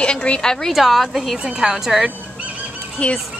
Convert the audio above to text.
And greet every dog that he's encountered. He's